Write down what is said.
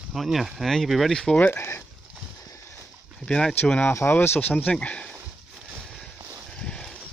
Aren't you? Eh? You'll be ready for it. It'll be like 2.5 hours or something.